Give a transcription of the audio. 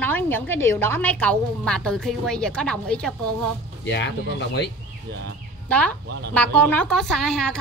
Nói những cái điều đó mấy cậu mà từ khi quay về có đồng ý cho cô không? Dạ, tụi con đồng ý. Dạ. Đó, mà cô nói có sai ha.